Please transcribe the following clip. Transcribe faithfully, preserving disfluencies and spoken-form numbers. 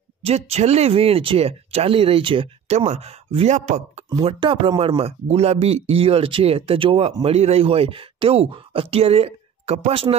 જે છેલ્લી વીણ છે ચાલી રહી છે, તેમાં વ્યાપક મોટા પ્રમાણમાં ગુલાબી ઈયળ છે તે જોવા મળી રહી હોય તેવું અત્યારે કપાસના.